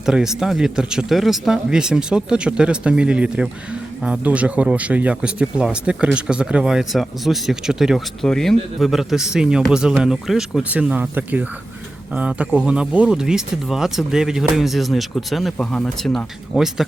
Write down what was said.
300, літр 400, 800 та 400 мл. Дуже хорошої якості пластик. Кришка закривається з усіх чотирьох сторін. Вибрати синю або зелену кришку. Ціна такого набору 229 гривень зі знижкою. Це непогана ціна. Ось така.